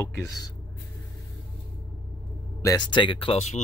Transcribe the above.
Focus. Let's take a closer look.